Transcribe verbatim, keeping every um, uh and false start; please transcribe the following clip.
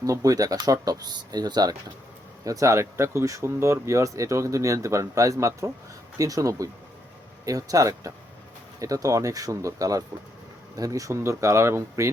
নব্বই টাকা short tops. এই হচ্ছে আরেকটা, এই হচ্ছে আরেকটা খুবই সুন্দর ভিউয়ার্স, এটাও কিন্তু নিয়ে নিতে পারেন, প্রাইস মাত্র তিনশো নব্বই। এই হচ্ছে আরেকটা, এটা তো অনেক সুন্দর কালারফুল, দেখেন কি সুন্দর কালার এবং প্রিন্ট।